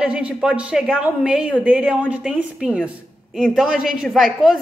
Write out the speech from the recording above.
A gente pode chegar ao meio dele onde tem espinhos. Então a gente vai cozinhar.